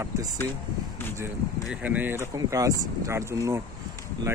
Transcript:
হাঁটতেছি যে এখানে এরকম গাছ, যার জন্য।